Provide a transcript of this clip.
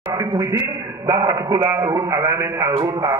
Within that particular road alignment and road.